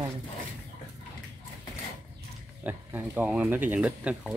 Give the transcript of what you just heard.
Đây, hai con mấy cái dàn đít nó khỏi.